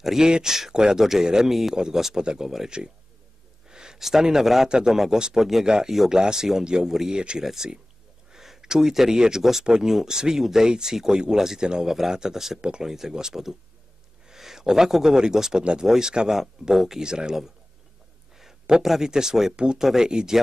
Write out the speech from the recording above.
Riječ koja dođe Jeremiji od Gospoda govoreći: Stani na vrata doma Gospodnjega i oglasi ondje ovu riječ i reci: Čujte riječ Gospodnju svi Judejci koji ulazite na ova vrata da se poklonite Gospodu. Ovako govori Gospod nad vojskama, Bog Izraelov. Popravite svoje putove i djela.